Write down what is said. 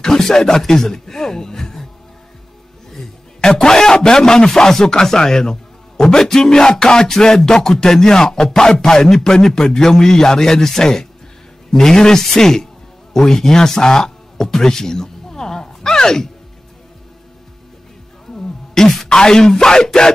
Can say that easily. Ɛkwan a bɛrima no faa so kasaeɛ no, obetumi aka akyerɛ dɔkotani a ɔpaepae nipa nipadua mu yi yareɛ no sɛ ne yere se ohia saa operation no. Hey! If I invited.